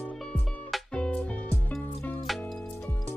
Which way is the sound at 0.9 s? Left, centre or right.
Left.